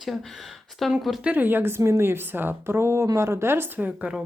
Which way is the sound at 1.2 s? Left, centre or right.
Right.